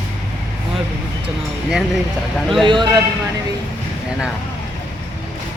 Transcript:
నువ్వు ఎప్పుడు చూపించినావు? నేను చూపించారా? నువ్వు ఎవరు అభిమానివి? నేనా?